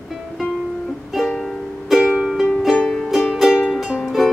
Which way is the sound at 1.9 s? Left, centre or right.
Centre.